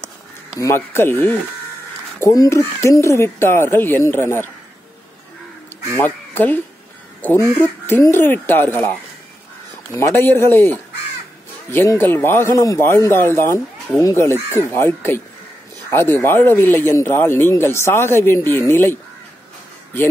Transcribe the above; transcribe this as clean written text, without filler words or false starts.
மக்கள் கொன்று தின்று விட்டார்கள் என்றனர். மக்கள் கொன்று தின்று விட்டார்களா? மடையர்களே, எங்கள் வாகனம் வாழ்ந்தால்தான் உங்களுக்கு வாழ்க்கை. அது வாழவில்லை என்றால் நீங்கள் சாக வேண்டிய நிலை.